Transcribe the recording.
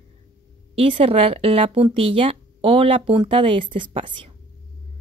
Y cerrar la puntilla o la punta de este espacio.